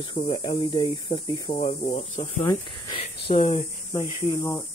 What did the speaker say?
With an LED 55 watts, I think. So make sure you like.